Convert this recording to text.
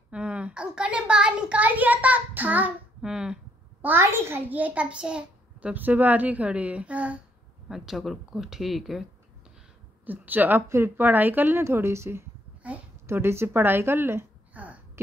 हाँ। अंकल ने बाहर निकाल दिया था थार। हाँ। बाहर ही खड़ी है तब से। तब से बाहर ही खड़ी है। हाँ। अच्छा रुको, ठीक है। तो अब फिर पढ़ाई कर लें थोड़ी सी। है? थोड़ी सी पढ़ाई कर लें। हाँ।